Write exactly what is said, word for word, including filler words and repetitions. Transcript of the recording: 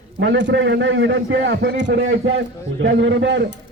मालुसरे यांनाही विनंती आहे, आपणही पुढे यायचं आहे. त्याचबरोबर.